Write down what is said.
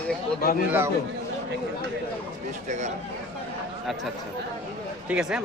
কত নিলাম? 20 টাকা। আচ্ছা আচ্ছা, ঠিক আছে।